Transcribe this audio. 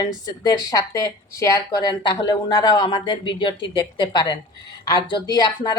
ফ্রেন্ডসদের সাথে শেয়ার করেন, তাহলে ওনারাও আমাদের ভিডিওটি দেখতে পারেন। আর যদি আপনারা